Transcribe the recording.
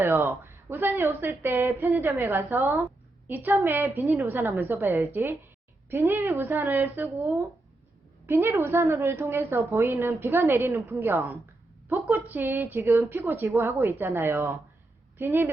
우산이 없을 때 편의점에 가서 이참에 비닐 우산 한번 써봐야지. 비닐 우산을 쓰고 비닐 우산을 통해서 보이는 비가 내리는 풍경, 벚꽃이 지금 피고 지고 하고 있잖아요. 비닐.